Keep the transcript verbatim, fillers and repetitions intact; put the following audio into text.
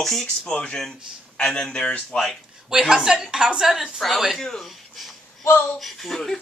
Explosion, and then there's like goo. Wait, how's that how's that a fluid? Brown goo. Well. Fluid.